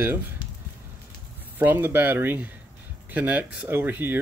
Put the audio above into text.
From the battery connects over here.